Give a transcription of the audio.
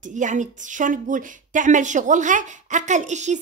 يعني شلون تقول تعمل شغلها أقل إشي.